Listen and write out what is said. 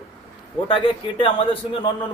ওটাকে কেটে আমাদের সঙ্গে নন।